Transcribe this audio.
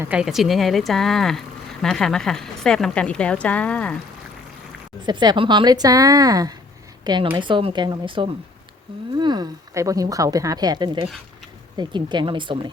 ไก่กับชิ้นใหญ่ๆเลยจ้า มาค่ะมาค่ะแซ่บนำกันอีกแล้วจ้า แซ่บๆหอมๆเลยจ้า แกงหน่อไม้ส้ม แกงหน่อไม้ส้ม ไปบ่หิวเขาวไปหาแพทย์เด้อนี่เด้อ ได้กินแกงหน่อไม้ส้มนี่